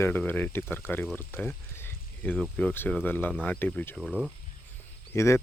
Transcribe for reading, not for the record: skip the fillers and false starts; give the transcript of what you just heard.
ಎರಡು ವೆರೈಟಿ ತರಕಾರಿ ಬರುತ್ತೆ. ಇದು ಉಪಯೋಗಿಸಿರೋದೆಲ್ಲ ನಾಟಿ ಬೀಜಗಳು. ಇದೇ.